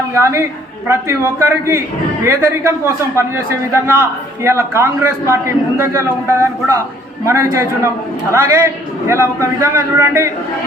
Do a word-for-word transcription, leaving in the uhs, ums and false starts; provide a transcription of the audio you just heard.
కానీ ప్రతి ఒక్కరికి పేదరికం కోసం పనిచేసే విధంగా ఇలా కాంగ్రెస్ పార్టీ ముందంజలో ఉంటుందని కూడా మనవి చేస్తున్నాం. అలాగే ఇలా ఒక విధంగా చూడండి.